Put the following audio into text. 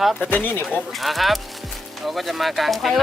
แต่นี่นี่ครบ ครับ เราก็จะมากางเต็นท์